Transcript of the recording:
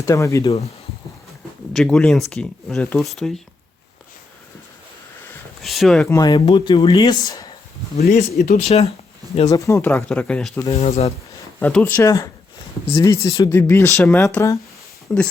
Тема відео. Джигулінський вже тут стоїть. Все як має бути, в ліс. В ліс. І тут ще. Я запхнув трактора, звісно, туди і назад. А тут ще звідси сюди більше метра. Десь.